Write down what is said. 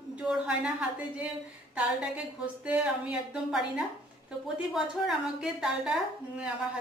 জোর হয় না হাতে, যে তালটাকে ঘষতে আমি একদম পারি না। তো প্রতি বছর আমাকে তালটা আমার।